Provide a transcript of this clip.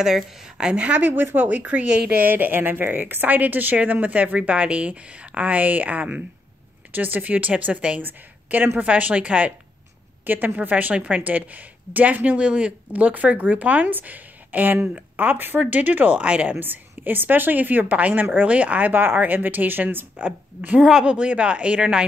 I'm happy with what we created, and I'm very excited to share them with everybody. Just a few tips of things. Get them professionally cut, get them professionally printed. Definitely look for Groupons and opt for digital items, especially if you're buying them early. I bought our invitations probably about 8 or 9